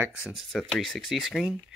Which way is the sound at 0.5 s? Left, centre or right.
Centre.